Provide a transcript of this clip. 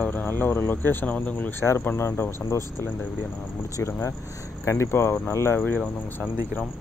ஒரு நல்ல ஒரு லொக்கேஷனை வந்து உங்களுக்கு ஷேர் பண்ணுன்ற ஒரு சந்தோஷத்தில் இந்த வீடியோ நான் முடிச்சுக்கிறேங்க. கண்டிப்பாக ஒரு நல்ல வீடியோவில் வந்து உங்களை சந்திக்கிறோம்.